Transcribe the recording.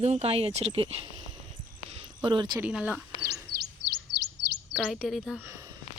இதுவும் காய் வச்சுருக்கு. ஒரு ஒரு செடி நல்லா காய் தெரியுதா?